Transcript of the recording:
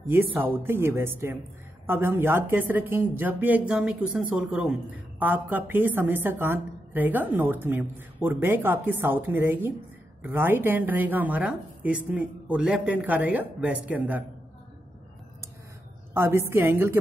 ये साउथ है, ये वेस्ट है। अब हम याद कैसे रखें, जब भी एग्जाम में क्वेश्चन सोल्व करो आपका फेस हमेशा कहाँ रहेगा, नॉर्थ में, और बैक आपकी साउथ में रहेगी। राइट हैंड रहेगा हमारा ईस्ट में और लेफ्ट हैंड कहाँ रहेगा, वेस्ट के अंदर। अब इसके एंगल के